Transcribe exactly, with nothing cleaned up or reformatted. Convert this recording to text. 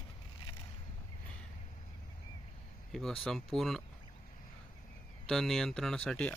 हे बघा, संपूर्ण तण नियंत्रणासाठी.